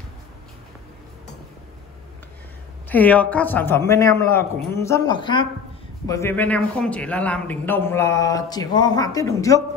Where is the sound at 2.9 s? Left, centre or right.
Centre.